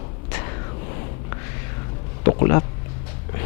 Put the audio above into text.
Tuklap.